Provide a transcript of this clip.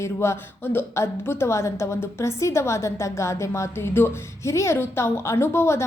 ಇರುವ ಒಂದು ಅದ್ಭುತವಾದಂಥ ಒಂದು ಪ್ರಸಿದ್ಧವಾದಂಥ ಗಾದೆ ಮಾತು ಇದು. ಹಿರಿಯರು ತಾವು ಅನುಭವದ.